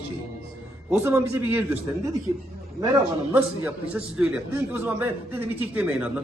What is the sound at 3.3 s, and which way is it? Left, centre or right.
A man's voice, centre.